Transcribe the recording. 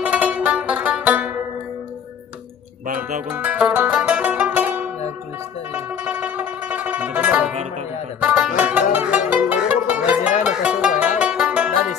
بار. وزیرانو.